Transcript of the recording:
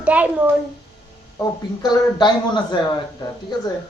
Diamond. ও pink কালারের diamond আছে একটা, ঠিক আছে।